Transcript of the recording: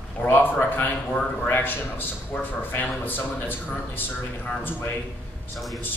Or offer a kind word or action of support for a family with someone that's currently serving in harm's way, somebody who's